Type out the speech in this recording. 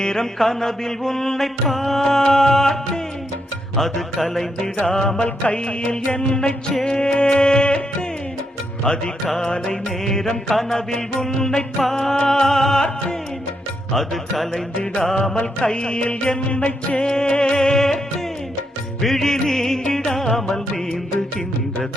நேரம் கனவில் உன்னை பார்த்தேன், அது கலைந்திடாமல் கையில் என்னை சேர்த்தேன். அதிகாலை நேரம் கனவில் உன்னை பார்த்தேன், அது கலைந்திடாமல் கையில் என்னை சேர்த்தேன். விழி நீங்கிடாமல் நீந்துகின்ற.